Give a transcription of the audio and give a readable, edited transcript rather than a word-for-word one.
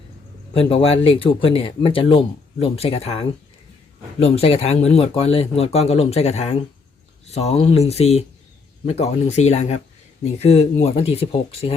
เพิ่นบอกว่าเลขธูปเพิ่นเนี่ยมันจะล่มใส่กระถาง ล่มใส่กระถางเหมือนงวดก่อนเลย งวดก่อนก็ล่มใส่กระถาง 214 มันก็ออก 14 ล่างครับ นี่คืองวดวันที่ 16 สิงหา